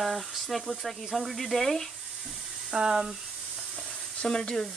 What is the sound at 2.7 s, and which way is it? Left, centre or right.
Speech, centre.